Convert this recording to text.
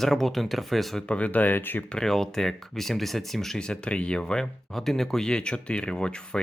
За роботу інтерфейсу відповідає чіп Realtek 8763EV. В годиннику є 4 watch.